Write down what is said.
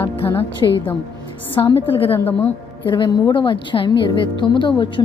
ప్రార్థన చేయుదాం. సామెతల గ్రంథము 23వ అధ్యాయం 29వ వచనం.